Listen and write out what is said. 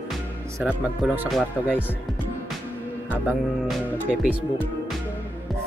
Sarap magkulong sa kwarto guys habang nagpe-Facebook.